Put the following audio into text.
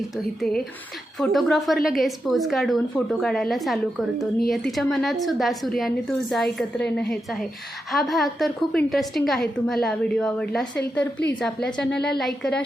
इथे फोटोग्राफर लगेच पोज काढून फोटो काढायला चालू करतो. नियतीच्या मनात सुद्धा सूर्य आणि तुळजा एकत्र येणं हेच आहे. हा भाग तर खूप इंटरेस्टिंग आहे. तुम्हाला व्हिडिओ आवडला असेल तर प्लीज आपल्या चॅनलला लाईक करा.